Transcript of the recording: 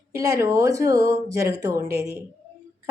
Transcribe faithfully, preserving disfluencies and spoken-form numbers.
ఇలా రోజు జరుగుతూ ఉండేది.